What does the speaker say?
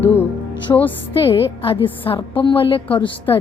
చూస్తే అది సర్పం వల్లే కరుస్తుంది.